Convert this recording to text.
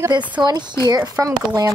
This one here from Glam.